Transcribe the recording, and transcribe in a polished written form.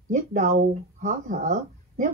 Nhức đầu, khó thở. Nếu.